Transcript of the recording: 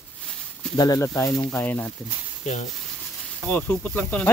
Dala tayo nung kaya natin. Kaya, ako, supot lang to.